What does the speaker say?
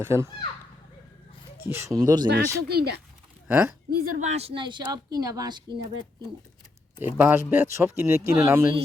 দেখেন কি সুন্দর জিনিস। বাঁশও কিনা। হ্যাঁ, নিজের বাঁশ নাই, সব কিনা, বাঁশ কিনা, বেত কিনা। এই বাঁশ বেত সব কিনে কিনে নামলেন।